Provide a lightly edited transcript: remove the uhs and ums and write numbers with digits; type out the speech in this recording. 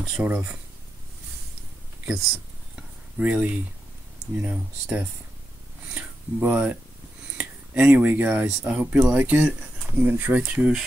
Sort of gets really, you know, stiff. But anyway, guys, I hope you like it. I'm gonna try to